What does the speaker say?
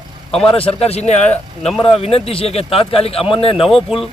અમારે સરકારશ્રીને આ નમ્ર વિનંતી છે કે તાત્કાલિક અમને નવો પુલ.